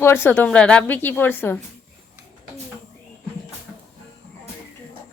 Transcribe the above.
পড়ছো তোমরা? রাব্বি কি পড়ছো?